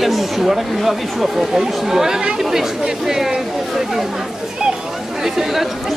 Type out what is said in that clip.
Su, guarda che mi va su a foca, io sì. Guarda che ti pensi che te freghemo? Questo da giù.